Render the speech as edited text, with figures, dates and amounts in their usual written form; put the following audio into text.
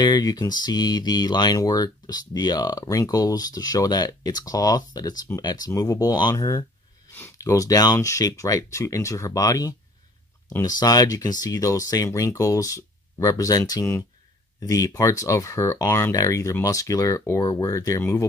There you can see the line work, the wrinkles to show that it's cloth, that it's movable on her. Goes down, shaped right into her body. On the side, you can see those same wrinkles representing the parts of her arm that are either muscular or where they're movable.